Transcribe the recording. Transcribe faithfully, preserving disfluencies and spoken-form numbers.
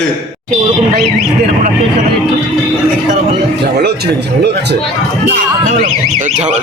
ওরকম ডাইরেক্ট এরকম রাখতে হচ্ছে তাহলে একটু দেখতে আরো ভালো লাগছে। ঝামেলা হচ্ছে নাকি? ঝামেলা হচ্ছে? না, ঝামেলা। ঝামেলা।